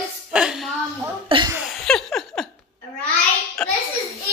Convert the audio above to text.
Mommy. Alright, this is.